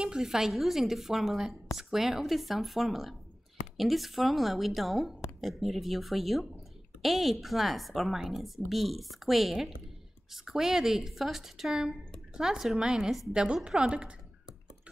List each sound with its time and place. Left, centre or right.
0.0 s a woman's voice: centre